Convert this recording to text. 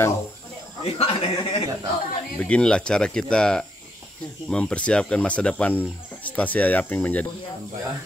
Beginilah cara kita mempersiapkan masa depan Stasi Ayaping menjadi.